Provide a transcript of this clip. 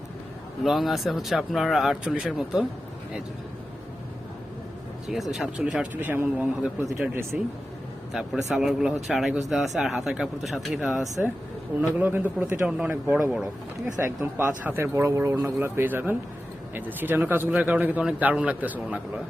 Long আছে হচ্ছে আপনার 48-এর মতো, এই যে, ঠিক আছে, 47 48 এমন লং হবে প্রতিটা ড্রেসেই। তারপরে সালোয়ারগুলো হচ্ছে 2.5 গজ দেওয়া আছে, আর হাতের কাপড় তো সাথেই দেওয়া আছে। ওড়নাগুলো কিন্তু প্রতিটা ওড়না অনেক বড় বড়, ঠিক আছে, একদম 5 হাতের বড় বড় ওড়নাগুলো পেয়ে যাবেন। এই যে ছিটানো কাজগুলোর কারণে কিন্তু অনেক দারুণ লাগতেছে ওড়নাগুলো।